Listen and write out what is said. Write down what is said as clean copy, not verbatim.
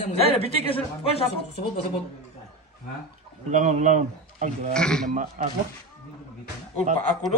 Nay, nabitik na sa kuan sapot. Supot ba supot? Ha? Ulangon, ulangon. Ay, grabe na ako. Oh, pa ako do.